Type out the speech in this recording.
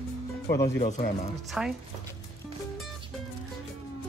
会有东西流出来吗？猜。